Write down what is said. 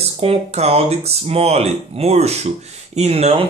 Com o caudex mole, murcho, e não